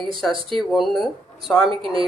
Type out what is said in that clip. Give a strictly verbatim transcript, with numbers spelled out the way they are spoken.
சஷ்டி ஒன்று சுவாமிக்கு நெய்.